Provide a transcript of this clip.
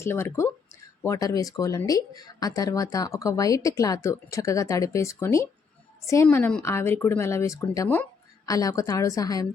వరకు వాటర్ వేసుకోవాలండి. ఆ తర్వాత ఒక వైట్ క్లాత్ చక్కగా తడిపేసుకొని సేమ్ మనం ఆవిరి కుడుము ఎలా వేసుకుంటామో అలా ఒక తాడు సహాయం.